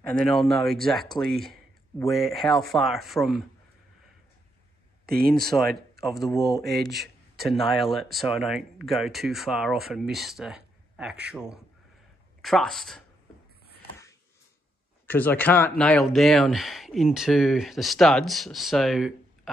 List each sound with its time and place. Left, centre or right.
0.0 s speech: centre
5.0 s speech: right
5.5 s speech: centre
6.0 s speech: centre
6.3 s speech: centre
6.8 s speech: centre
15.0 s speech: centre